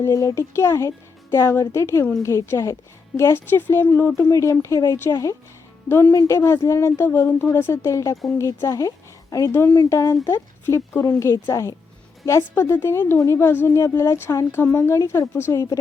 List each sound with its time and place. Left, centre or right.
0.0 s speech: left
4.3 s speech: left
5.9 s speech: left
10.2 s speech: left
12.4 s speech: left